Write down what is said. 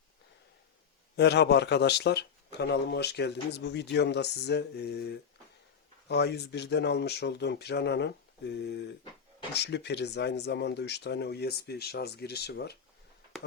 Merhaba arkadaşlar, kanalıma hoş geldiniz. Bu videomda size A101'den almış olduğum Piranha'nın üçlü prizi, aynı zamanda 3 tane USB şarj girişi var.